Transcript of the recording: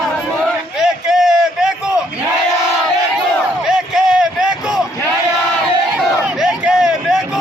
ಬೇಕೇ ಬೇಕು, ಬೇಕೇ ಬೇಕು, ಬೇಕೇ ಬೇಕು.